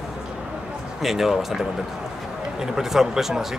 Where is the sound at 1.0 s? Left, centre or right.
Centre.